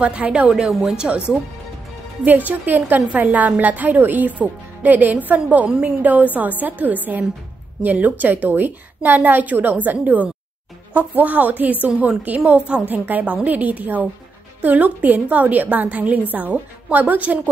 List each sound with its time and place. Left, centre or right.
0.0 s speech: right
0.5 s a woman's voice: centre
2.2 s speech: right